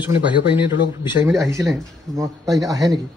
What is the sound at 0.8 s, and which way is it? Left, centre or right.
Speech, centre.